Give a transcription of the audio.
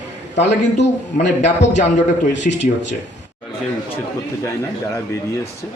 তাহলে কিন্তু মানে ব্যাপক যানজটের সৃষ্টি হচ্ছে। উচ্ছেদ করতে চাই না, যারা বেরিয়ে এসছে।